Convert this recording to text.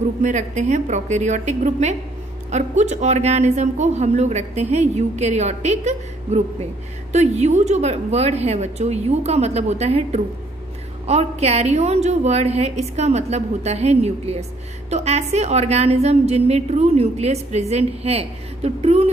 Group में रखते हैं प्रोकैरियोटिक ग्रुप में, और कुछ ऑर्गेनिज्म को हम लोग रखते हैं यूकैरियोटिक ग्रुप में। तो यू जो वर्ड है बच्चों, यू का मतलब होता है ट्रू, और कैरियन जो वर्ड है इसका मतलब होता है न्यूक्लियस। तो ऐसे ऑर्गेनिज्म जिनमें true nucleus present है, तो ट्रू